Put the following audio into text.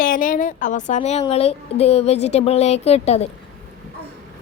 തേനയാണ് അവസാനം ഞങ്ങൾ ഇത് വെജിറ്റബിളിലേക്ക് ഇട്ടത്.